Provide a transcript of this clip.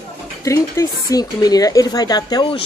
35, menina. Ele vai dar até o